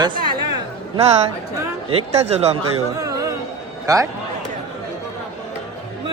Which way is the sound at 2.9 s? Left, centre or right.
Centre.